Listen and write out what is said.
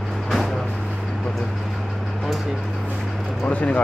कौन सी? थोड़ी सी निकाल।